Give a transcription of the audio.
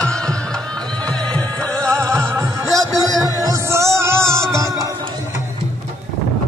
ये भी।